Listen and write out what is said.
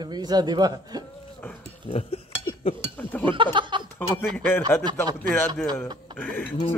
Yung isa, di ba? Takutin kaya natin, takutin natin. Ano.